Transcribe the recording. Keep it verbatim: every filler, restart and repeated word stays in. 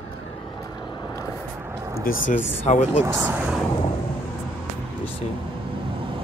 This is how it looks. You see?